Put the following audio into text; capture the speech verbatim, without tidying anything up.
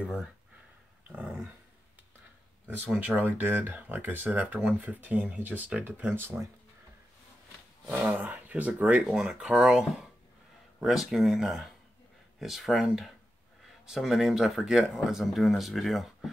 Um, this one Charlie did, like I said, after one fifteen, he just started penciling. Uh, here's a great one, a Carl rescuing uh, his friend. Some of the names I forget as I'm doing this video.